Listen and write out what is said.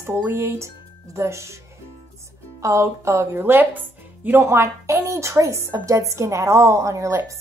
Exfoliate the shits out of your lips. You don't want any trace of dead skin at all on your lips.